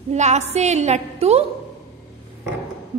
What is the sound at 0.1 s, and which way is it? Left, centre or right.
A woman's voice, right.